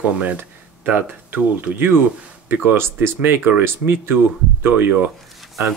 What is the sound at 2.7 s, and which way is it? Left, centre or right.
Speech, right.